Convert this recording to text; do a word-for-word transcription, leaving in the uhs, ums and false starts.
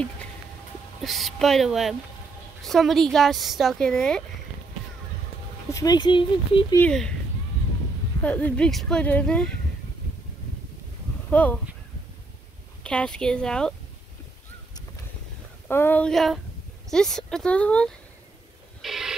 Spider web. Somebody got stuck in it, which makes it even creepier. Got the big spider in there. Whoa. Casket is out. Oh, we got, is this another one?